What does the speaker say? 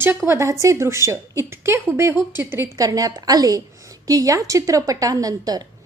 कीचकवधाचे दृश्य इतके हुबेहूब चित्रित करण्यात आले की या चित्रपटानंतर.